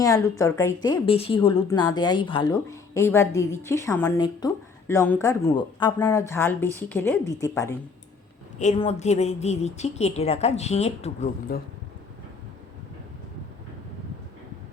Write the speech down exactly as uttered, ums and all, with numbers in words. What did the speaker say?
আলুর তরকারিতে বেশি হলুদ না দেওয়াই ভালো। এইবার দিয়ে দিচ্ছি সামান্য একটু লঙ্কার গুঁড়ো, আপনারা ঝাল বেশি খেলে দিতে পারেন। এর মধ্যে এবারে দিয়ে দিচ্ছি কেটে রাখা ঝিঙের টুকরোগুলো।